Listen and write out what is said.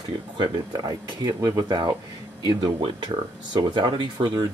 Equipment that I can't live without in the winter. So without any further